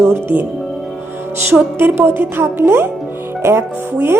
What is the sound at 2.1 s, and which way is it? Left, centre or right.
Speech, right.